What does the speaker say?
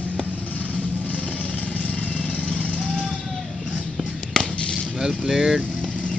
Well played.